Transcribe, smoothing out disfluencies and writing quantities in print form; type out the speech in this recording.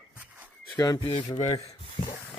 Schuimpje even weg.